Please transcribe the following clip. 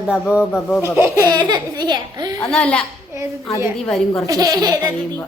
ബബോ ബബോ ബബോ. ഒന്നുമല്ല, അതിഥി വരും കുറച്ച് ദിവസം കഴിയുമ്പോൾ.